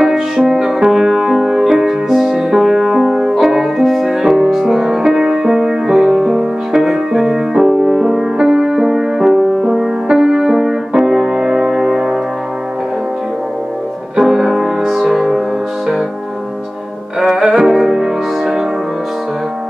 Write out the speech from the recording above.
You look, you can see all the things that we could be. And you're worth every single second, every single second.